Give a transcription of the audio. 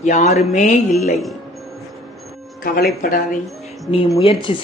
யாருமே இல்லை. கவலைப்படாதே, நீ முயற்சி.